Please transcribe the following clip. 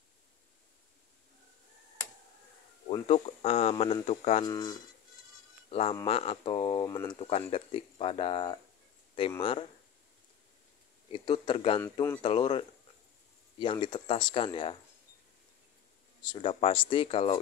Untuk menentukan lama atau menentukan detik pada timer itu tergantung telur yang ditetaskan ya. Sudah pasti kalau